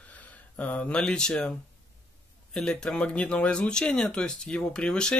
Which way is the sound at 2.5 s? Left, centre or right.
Centre.